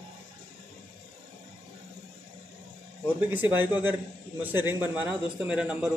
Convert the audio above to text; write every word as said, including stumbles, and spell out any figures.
और भी किसी भाई को अगर मुझसे रिंग बनवाना हो दोस्तों, मेरा नंबर।